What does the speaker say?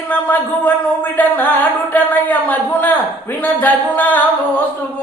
మగువను విడనాడుటనయ మగున వినదగునా.